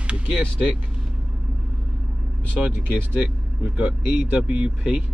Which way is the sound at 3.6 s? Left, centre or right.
Right.